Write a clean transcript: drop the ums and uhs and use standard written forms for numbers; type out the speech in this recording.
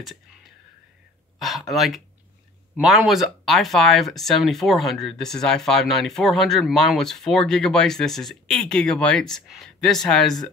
It's like, mine was i5 7400. This is i5 9400. Mine was 4 gigabytes. This is 8 gigabytes. This has